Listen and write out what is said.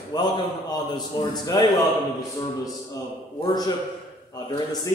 Welcome on this Lord's Day. Welcome to the service of worship during the season.